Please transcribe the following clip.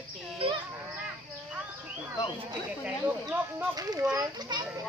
นก นกมีหัว